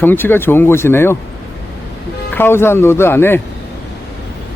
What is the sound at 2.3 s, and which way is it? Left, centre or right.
Speech, centre.